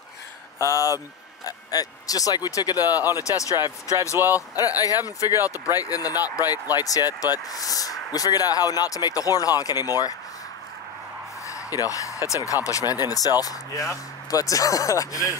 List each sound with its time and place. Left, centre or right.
0.6 s speech: left
4.6 s speech: left
11.4 s a sound: left
12.6 s speech: left